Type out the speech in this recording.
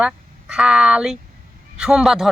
খালি সোমবার ধর।